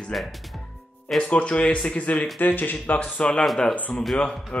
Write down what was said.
ile. Escort Joy S8 ile birlikte çeşitli aksesuarlar da sunuluyor.